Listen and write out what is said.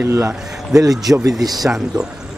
Del Giovedì Santo.